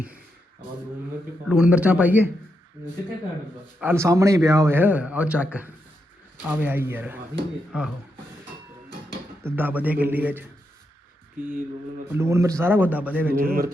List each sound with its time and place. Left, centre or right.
1.5 s a man's voice: centre
3.8 s a man's voice: centre
9.4 s speech: centre
11.4 s speech: right
12.0 s speech: centre